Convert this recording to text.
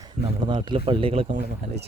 നമ്മുടെ നാട്ടിലെ പള്ളികളൊക്കെ നമ്മൾ ആലോചിച്ച്.